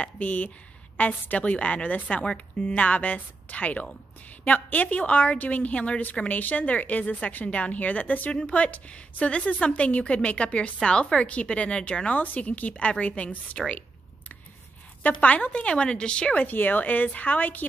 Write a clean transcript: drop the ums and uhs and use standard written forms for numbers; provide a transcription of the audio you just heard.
The SWN, or the Scentwork Novice title. Now, if you are doing handler discrimination, there is a section down here that the student put. So this is something you could make up yourself or keep it in a journal so you can keep everything straight. The final thing I wanted to share with you is how I keep